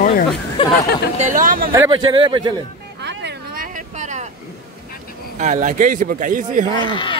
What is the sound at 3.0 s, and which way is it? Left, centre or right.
Boat, right.